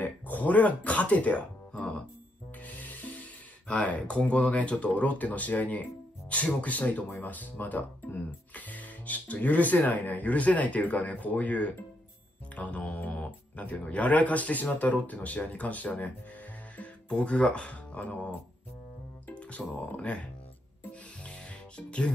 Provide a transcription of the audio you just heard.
これは勝てたよ。うん。はい。今後のね、ちょっとロッテの試合に注目したいと思います。また。うん。ちょっと許せないね。許せないっていうかね、こういう、なんていうの、やらかしてしまったロッテの試合に関してはね、僕が、そのね、言